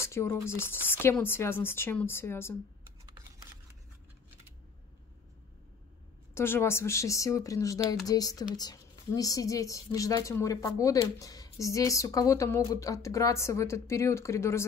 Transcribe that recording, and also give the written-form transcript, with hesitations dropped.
Урок здесь. С кем он связан, с чем он связан? Тоже вас высшие силы принуждают действовать. Не сидеть, не ждать у моря погоды. Здесь у кого-то могут отыграться в этот период коридоры.